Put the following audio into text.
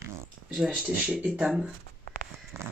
J'ai acheté chez Etam.